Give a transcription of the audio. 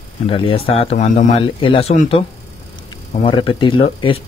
En realidad estaba tomando mal el asunto. Vamos a repetirlo. Es